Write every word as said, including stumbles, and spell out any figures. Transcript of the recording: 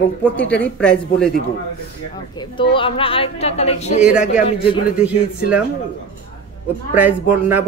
এবং প্রতিটারই প্রাইস বলে দিব। ওকে, তো আমরা আরেকটা কালেকশন এর আগে আমি যেগুলো দেখিয়েছিলাম প্রাইস বল না।